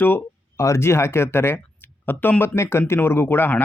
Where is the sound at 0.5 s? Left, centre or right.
Left.